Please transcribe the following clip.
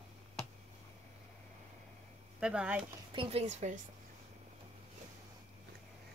Bye bye. Pink Pink's first.